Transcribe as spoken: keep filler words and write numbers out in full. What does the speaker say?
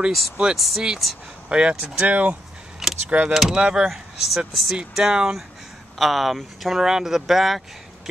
Split seat. All you have to do is grab that lever, set the seat down. Um, coming around to the back,